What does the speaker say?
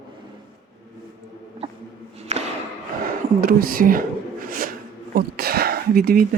Друзі, от відвідаємо.